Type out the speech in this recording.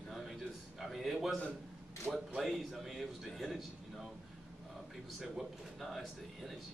You know what I mean? Just, I mean, it wasn't what plays. I mean, it was the energy, you know. People say, what play? No, it's the energy.